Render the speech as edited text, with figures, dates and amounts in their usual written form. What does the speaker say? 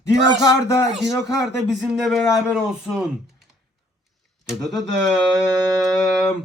Dinokar da bizimle beraber olsun. Dıdıdıdım.